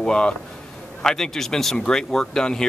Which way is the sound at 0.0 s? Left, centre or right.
Centre.